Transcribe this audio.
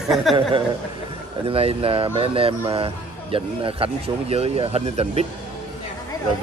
Hôm nay là mấy anh em dẫn Khánh xuống dưới Huntington Beach. Rồi.